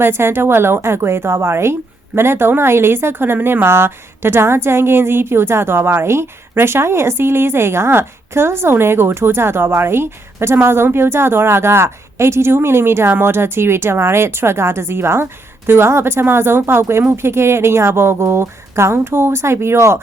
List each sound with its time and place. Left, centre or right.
0.0 s speech: right